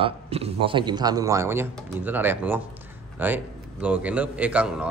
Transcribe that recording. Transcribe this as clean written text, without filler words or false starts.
Đó, màu xanh tím than bên ngoài quá nhá, nhìn rất là đẹp đúng không? Đấy, rồi cái lớp e căng của nó.